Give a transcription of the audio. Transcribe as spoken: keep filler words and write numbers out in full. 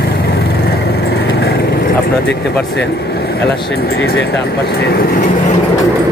আপনারা দেখতে পাচ্ছেন এলাসেন ব্রিজের ডান পাশে।